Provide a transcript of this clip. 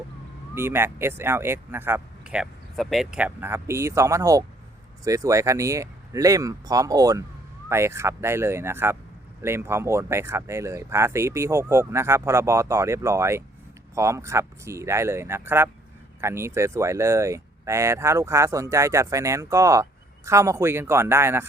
D-Max SLX นะครับ Cab Space Cab นะครับ ปี 2006 สวยๆ คันนี้เล่มพร้อมโอนไปขับได้เลยนะครับ เล่มพร้อมโอนไปขับได้เลย ภาษีปี 66 นะครับ พรบต่อเรียบร้อย พร้อมขับขี่ได้เลยนะครับ คันนี้สวยๆเลย แต่ถ้าลูกค้าสนใจจัดไฟแนนซ์ก็เข้ามาคุยกันก่อนได้นะ